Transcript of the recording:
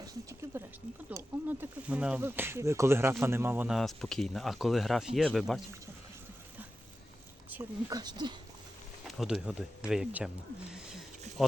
Тільки обережненько, воно таке, знаєте, вообще. Коли графа нема, вона спокійна, а коли граф є, ви бачите. Дівчатка стоїть, так. Черненька ж. Годуй, годуй, диви, як чемно.